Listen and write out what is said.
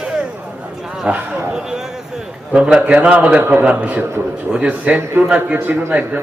তোমরা কেন আমাদের প্রোগ্রাম নিষেধ করেছো? ওই যে সেন্টু না কে ছিল না একজন।